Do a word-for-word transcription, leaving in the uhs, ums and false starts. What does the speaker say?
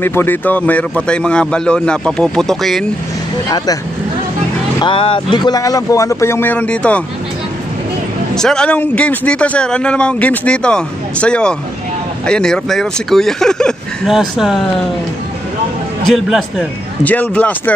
Po dito, mayroon pa tayong mga balon na papuputukin. At at di ko lang alam kung ano pa yung meron dito. Sir, anong games dito, sir? Ano naman games dito? Sa'yo? Ayan, hirap na hirap si kuya. Nasa Gel Blaster. Gel Blaster.